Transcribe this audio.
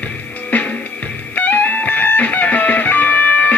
(no speech)